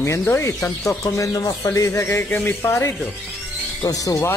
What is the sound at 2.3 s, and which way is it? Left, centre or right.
Speech, left.